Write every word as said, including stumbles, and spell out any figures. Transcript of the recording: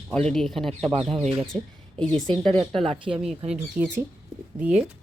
Already এখানে একটা বাঁধা হয়ে গেছে। এই যে সেন্টারে একটা লাঠি আমি এখানে ঢুকিয়েছি, দিয়ে।